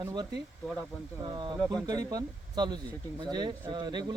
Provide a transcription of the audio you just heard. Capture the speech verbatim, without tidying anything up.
आणि वरती तोडा पण अं, फुलकडी पण चालूच आहे. म्हणजे Setting चालू आहे, setting पण. रेग्युलर.